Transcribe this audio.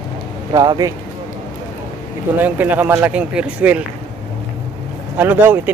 Grabe. Ito na yung pinakamalaking Ferris wheel. Ano daw,